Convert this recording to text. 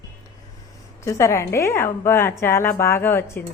చూసారా అండి, అబ్బా చాలా బాగా వచ్చింది.